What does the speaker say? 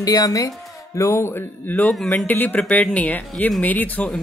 India में लोग mentally prepared नहीं है। ये मेरी